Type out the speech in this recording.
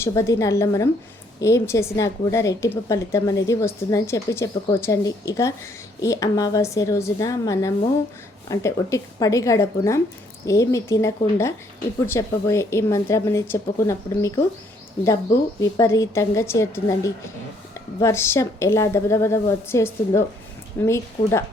శుభదినాల్లో మనం ఏం చేసినా కూడా రెట్టింపు ఫలితం అనేది వస్తుందని చెప్పుకోవచ్చండి. ఇక ఈ అమావాస్య రోజున మనము అంటే ఒట్టి పడిగడపున ఏమి తినకుండా ఇప్పుడు చెప్పబోయే ఈ మంత్రం అనేది చెప్పుకున్నప్పుడు మీకు డబ్బు విపరీతంగా చేరుతుందండి. వర్షం ఎలా దబదబ వచ్చేస్తుందో మీకు కూడా.